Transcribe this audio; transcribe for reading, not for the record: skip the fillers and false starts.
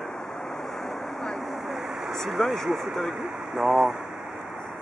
Sylvain, il joue au foot avec vous? Non.